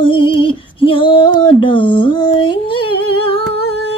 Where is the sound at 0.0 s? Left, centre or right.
Left.